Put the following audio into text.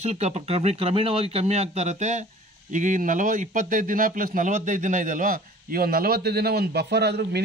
ಕ್ರಮೇಣವಾಗಿ ಕಮ್ಮಿ ಆಗ್ತಾ ಇರುತ್ತೆ. ಈಗ ಈ 25 ದಿನ ಪ್ಲಸ್ 45 ದಿನ ಇದೆ ಅಲ್ವಾ, ಈ ಒಂದು 45 ದಿನ ಒಂದು ಬಫರ್ ಆದರೂ.